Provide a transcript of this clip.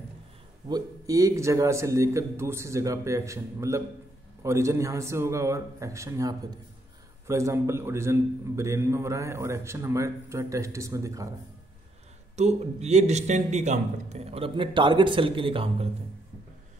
वो एक जगह से लेकर दूसरी जगह पे एक्शन, मतलब ओरिजिन यहाँ से होगा और एक्शन यहाँ पे देगा। For example origin brain में हो रहा है और एक्शन हमारे जो है टेस्टिस में दिखा रहा है। तो ये डिस्टेंटली काम करते हैं और अपने टारगेट सेल के लिए काम करते हैं।